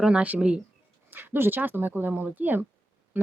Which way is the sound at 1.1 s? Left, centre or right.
Right.